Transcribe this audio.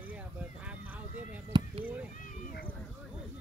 បើថាមកទៀតវាបុកគូទេ។